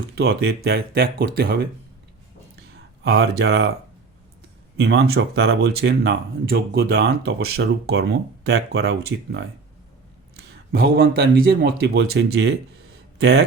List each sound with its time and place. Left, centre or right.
0.2 s speech: right
3.0 s speech: right
4.8 s speech: right